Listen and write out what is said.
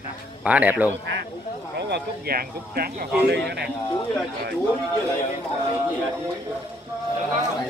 Quá đẹp luôn. Có qua cúc vàng, cúc trắng và hoa ly nữa nè.